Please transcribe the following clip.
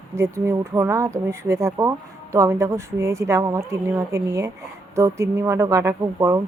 যে তুমি উঠো না, তুমি শুয়ে থাকো। তো আমি দেখো শুয়েছিলাম আমার তিন্নিমাকে নিয়ে। তো তিন্নিমারও গাটা খুব গরম।